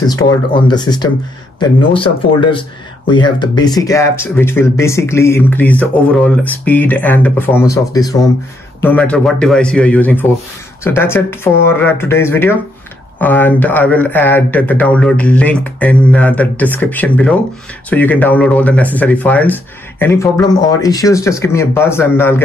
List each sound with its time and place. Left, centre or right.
0.0 s speech: centre